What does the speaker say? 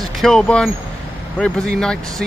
Kilburn, very busy night.